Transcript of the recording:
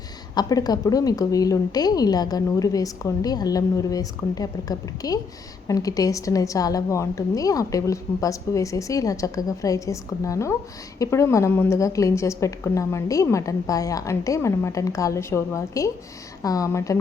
అప్పటికప్పుడు మీకు వీలుంటే ఇలాగ నూరు వేసుకోండి. అల్లం నూరు వేసుకుంటే అప్పటికప్పటికి మనకి టేస్ట్ అనేది చాలా బాగుంటుంది. Half table spoon పసుపు వేసేసి ఇలా చక్కగా ఫ్రై చేసుకున్నాను. ఇప్పుడు మనం ముందుగా క్లీన్ చేసి పెట్టుకున్నామండి మటన్ పాయ. అంటే మన మటన్ కాళ్ళు షోర్వాకి మటన్.